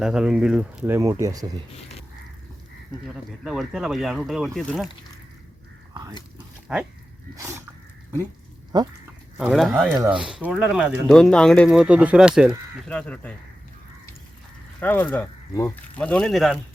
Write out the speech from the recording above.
खालून बिल लय मोठी असते ती. भेटला वरती आला पाहिजे, आणून वरती येतो ना. हाय. हा आंगडा. हा याला. तोडला ना माझा. दोन आंगडे, मग तो दुसरा असेल. दुसरा असं आहे. काय बोलतो? मग. मग दोन्ही दिला.